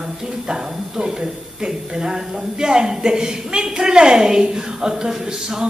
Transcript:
Intanto per temperare l'ambiente, mentre lei, attraversando